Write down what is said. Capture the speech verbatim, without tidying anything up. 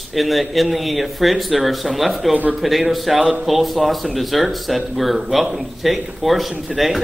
In the, in the fridge, there are some leftover potato salad, coleslaw, some desserts that we're welcome to take a portion today.